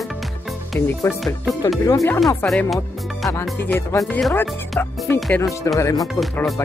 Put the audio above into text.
Quindi questo è tutto il primo piano, faremo avanti, dietro, avanti, dietro, avanti, dietro, finché non ci troveremo al controllo.